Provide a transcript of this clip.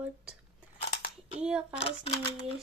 Вот. И разные есть.